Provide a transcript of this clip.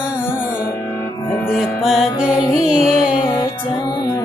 अगे पगलिए।